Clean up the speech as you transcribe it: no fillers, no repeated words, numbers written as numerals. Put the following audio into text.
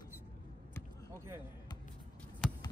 오케이.